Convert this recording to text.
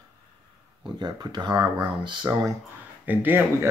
We got to put the hardware on the ceiling. And then we got